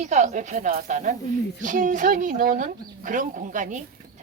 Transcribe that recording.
읊혀 나왔다는 신선이 노는 그런 공간이.